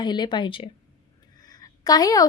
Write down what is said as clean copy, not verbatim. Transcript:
राहिले पाहिजे. काही.